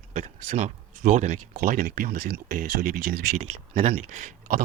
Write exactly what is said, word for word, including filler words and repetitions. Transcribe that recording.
Bakın, sınav zor demek, kolay demek bir anda sizin e, söyleyebileceğiniz bir şey değil. Neden değil? Adam